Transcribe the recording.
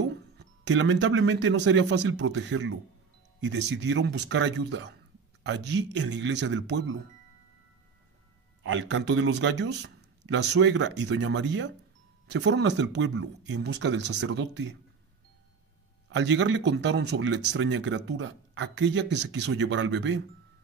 Que lamentablemente no sería fácil protegerlo, y decidieron buscar ayuda allí en la iglesia del pueblo. Al canto de los gallos, la suegra y doña María se fueron hasta el pueblo en busca del sacerdote. Al llegar le contaron sobre la extraña criatura, aquella que se quiso llevar al bebé.